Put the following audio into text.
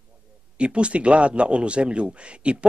I pusti glad na onu zemlju i.